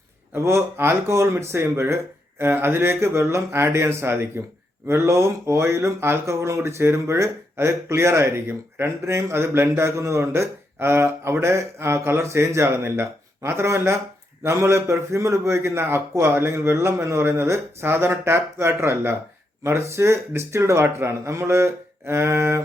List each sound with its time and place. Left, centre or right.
0.3 s speech: right